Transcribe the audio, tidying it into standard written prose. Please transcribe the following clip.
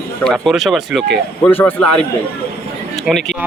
আর পৌরসভার ছিল কে? পৌরসভা ছিল আরিফ ভাই। উনি কি?